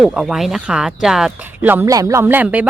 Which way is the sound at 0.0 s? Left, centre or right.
Centre.